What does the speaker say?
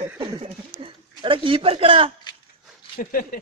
എടാ കീപ്പർക്കടാ.